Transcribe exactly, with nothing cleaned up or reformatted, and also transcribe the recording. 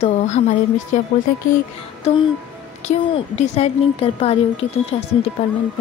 तो हमारे मिस्टर बोलते हैं कि तुम क्यों डिसाइड नहीं कर पा रही हो कि तुम फैशन डिपार्टमेंट में।